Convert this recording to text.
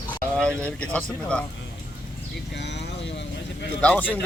아, 이제 이렇게 졌습니다. 이렇게 나오신.